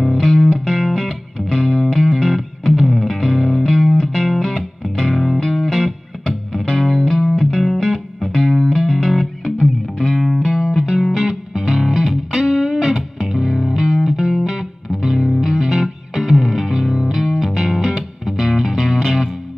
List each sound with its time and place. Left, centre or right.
0.0 s music: centre
7.6 s music: centre
10.4 s music: centre